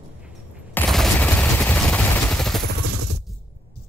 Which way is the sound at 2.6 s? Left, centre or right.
Right.